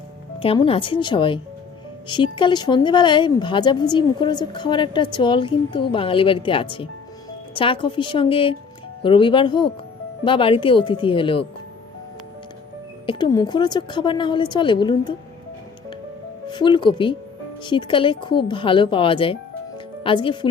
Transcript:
কেমন আছেন সবাই? শীতকালে সন্ধেবেলায় ভাজাভুজি মুখরোচক খাওয়ার একটা চল কিন্তু বাঙালি বাড়িতে আছে। চা কফির সঙ্গে রবিবার হোক বা বাড়িতে অতিথি হলে হোক, একটু মুখরোচক খাবার না হলে চলে বলুন তো? ফুলকপি শীতকালে খুব ভালো পাওয়া যায়। আজকে।